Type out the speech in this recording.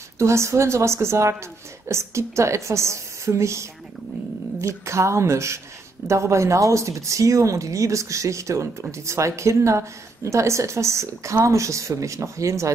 Du hast vorhin sowas gesagt, es gibt da etwas für mich wie karmisch. Darüber hinaus die Beziehung und die Liebesgeschichte und die zwei Kinder, da ist etwas Karmisches für mich noch jenseits.